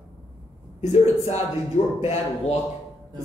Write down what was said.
Is there a tzad that your bad luck?